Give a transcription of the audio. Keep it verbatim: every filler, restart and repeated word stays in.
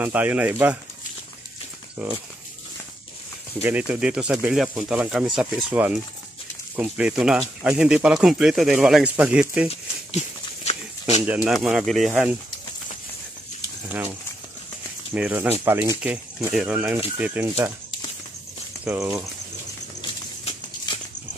Tayo na iba. So ganito dito sa Villa, punta lang kami sa Phase one. Kumpleto na. Ay, hindi pala kumpleto dahil walang spaghetti. Nandyan na ang mga bilihan. Uh, meron ng palengke, meron ng nagtitinda. So.